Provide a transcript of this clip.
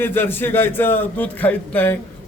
Jersey गायचं दूध खाईत नाही.